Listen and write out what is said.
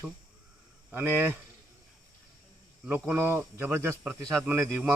છું અને લોકોનો જબરજસ્ત પ્રતિસાદ મને દીવમાં.